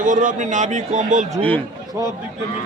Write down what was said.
গরুর আপনি নাভি, কম্বল, ঝুল সব দিক দিয়ে।